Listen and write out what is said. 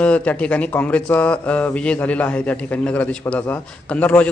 त्या ठिकाणी काँग्रेसचा विजय झालेला आहे त्या ठिकाणी नगराध्यक्षपदाचा. कंधार.